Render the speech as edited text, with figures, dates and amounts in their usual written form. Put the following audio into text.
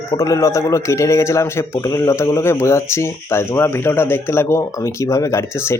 পটলের লতাগুলো কেটে রেখেছিলাম, সেই পটলের লতাগুলোকে বোঝাচ্ছি। তাই তোমরা ভিডিওটা দেখতে লাগো আমি কিভাবে গাড়িতে সেট।